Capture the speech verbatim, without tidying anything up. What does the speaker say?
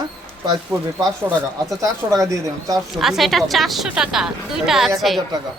Price পড়বে পাঁচশো টাকা। আচ্ছা, চারশো টাকা দিয়ে দিলাম, চারশো। আচ্ছা, এটা চারশো টাকা, দুইটা আছে। এক হাজার টাকা।